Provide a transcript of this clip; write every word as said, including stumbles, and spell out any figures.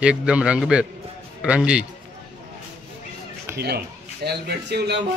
એકદમ રંગબેરંગી. હેલ્મેટ.